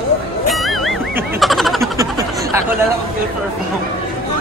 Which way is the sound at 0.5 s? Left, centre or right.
Centre.